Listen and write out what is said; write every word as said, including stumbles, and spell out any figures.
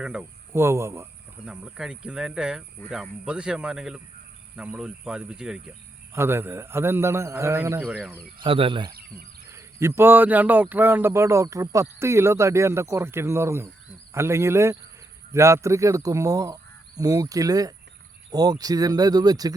ഉണ്ടാവും. ഉവ്വ് ഉവ്വ് ഉവ്വ്. അപ്പം നമ്മൾ കഴിക്കുന്നതിൻ്റെ ഒരു അമ്പത് ശതമാനമെങ്കിലും നമ്മൾ ഉൽപ്പാദിപ്പിച്ച് കഴിക്കുക. അതെ അതെ അതെന്താണ് അങ്ങനെ? അതാണ് എനിക്ക് പറയാനുള്ളത്. അതല്ലേ. ഇപ്പോൾ ഞാൻ ഡോക്ടറെ കണ്ടപ്പോൾ ഡോക്ടർ പത്ത് കിലോ തടി എൻ്റെ കുറയ്ക്കണമെന്ന് പറഞ്ഞു. അല്ലെങ്കിൽ രാത്രി കിടക്കുമ്പോൾ മൂക്കിൽ ഓക്സിജൻ്റെ ഇത് വെച്ച്.